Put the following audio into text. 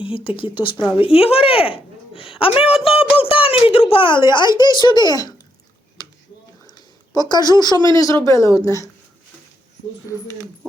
І такі то справи. Ігоре! А ми одного болта не відрубали, а йди сюди. Покажу, що ми не зробили одне. Що зробив?